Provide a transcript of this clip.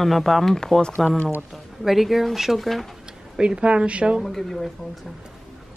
I don't know, but I'm gonna pause because I don't know what the. Ready, girl? Show, girl? Ready to put on a show? I'm gonna give you my phone too.